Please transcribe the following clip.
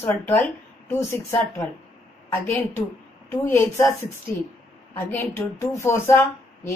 1 12, 2 6 are 12. Again 2, 2 8 are 16. Again 2, 2 4 are